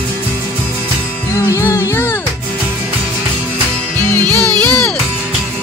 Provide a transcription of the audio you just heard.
You, you, you. You, you, you.